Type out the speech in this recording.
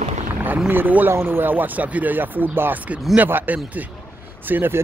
And may the whole of unu weh a watch that video, your food basket never empty. Seeing if you